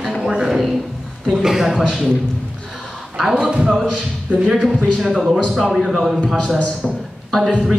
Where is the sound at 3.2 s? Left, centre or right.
Centre.